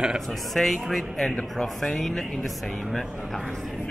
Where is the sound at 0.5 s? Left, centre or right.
Centre.